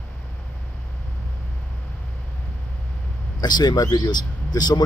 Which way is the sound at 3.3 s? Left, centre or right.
Left.